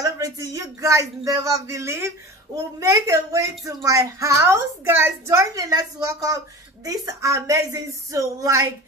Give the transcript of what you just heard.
Celebrity you guys never believe will make a way to my house. Guys, join me. Let's welcome this amazing soul. Like,